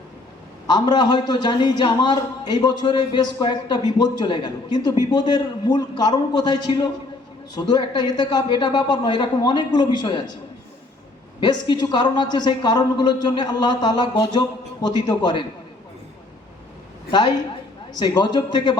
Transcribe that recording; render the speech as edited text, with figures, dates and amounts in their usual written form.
আমরা হয়তো জানি যে আমার এই বছরে বেশ কয়েকটা বিপদ চলে গেল, কিন্তু বিপদের মূল কারণ কোথায় ছিল? শুধু একটা এতেকাফ এটা ব্যাপার নয়, এরকম অনেকগুলো বিষয় আছে, বেশ কিছু কারণ আছে। সেই কারণগুলোর জন্য আল্লাহ তাআলা গজব পতিত করেন। তাই সেই গজব থেকে।